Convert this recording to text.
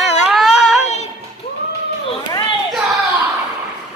All right.